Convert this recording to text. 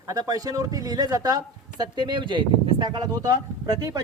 आता पैशांवरती लिहिलं जातं सत्यमेव जयते. तसं त्या काळात होतं. प्रति.